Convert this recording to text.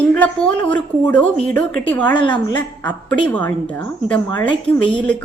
எங்களை போல ஒரு கூடோ வீடோ கட்டி வாழலாம்ல. அப்படி வாழ்ந்தா இந்த மழைக்கும் வெயிலுக்கும்.